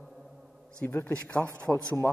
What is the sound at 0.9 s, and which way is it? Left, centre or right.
Speech, left.